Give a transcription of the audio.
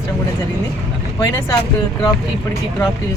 కూడా జరిగింది. పోయినసారి క్రాప్కి ఇప్పటికి క్రాప్కి.